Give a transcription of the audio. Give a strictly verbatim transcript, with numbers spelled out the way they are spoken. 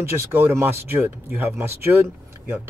Just go to Masjid. You have Masjid, you have